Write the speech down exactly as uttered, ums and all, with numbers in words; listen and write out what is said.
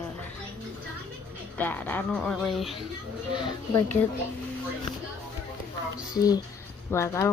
Bad. I don't really like it. See, like I don't.